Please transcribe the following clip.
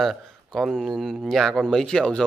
Còn nhà còn mấy triệu dấu.